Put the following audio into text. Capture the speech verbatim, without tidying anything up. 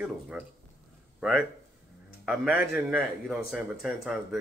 Skittles, man. Right? Mm-hmm. Imagine that, you know what I'm saying, but ten times bigger.